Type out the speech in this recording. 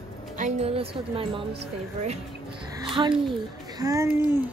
I know this was my mom's favorite. Honey. Honey.